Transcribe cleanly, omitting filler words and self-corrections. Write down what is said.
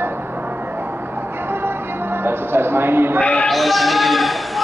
That's a Tasmanian there, Alex Hennigan.